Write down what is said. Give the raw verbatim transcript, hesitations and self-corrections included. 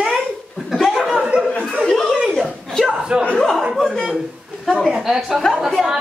Дядьо і Єльо. Все, друга буде. Капець. А якщо Капець.